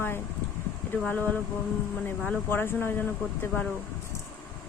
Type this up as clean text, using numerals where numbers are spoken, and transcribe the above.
হয়, একটু ভালো ভালো মানে ভালো পড়াশোনা যেন করতে পারো।